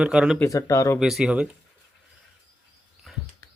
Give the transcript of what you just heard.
কারণে প্রেশারটা আরও বেশি হবে।